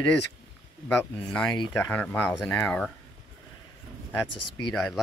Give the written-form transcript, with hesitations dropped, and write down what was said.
It is about 90 to 100 miles an hour. That's the speed I like.